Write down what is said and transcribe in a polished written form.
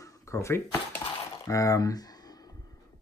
Coffee.